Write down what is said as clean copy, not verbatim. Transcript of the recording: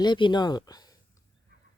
เลยพี่น้อง